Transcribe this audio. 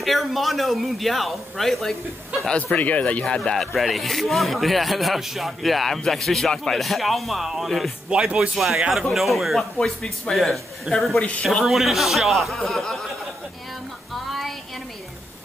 Hermano Mundial, right? Like that was pretty good that you had that ready. Yeah, that was shocking. Yeah, I'm actually shocked by that. Xiaoma on us. White boy swag out of nowhere. White boy speaks Spanish. Yeah. Everybody's shocked. Everyone is shocked. Am I animated?